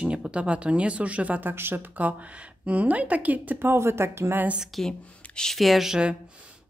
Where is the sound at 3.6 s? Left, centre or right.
Right.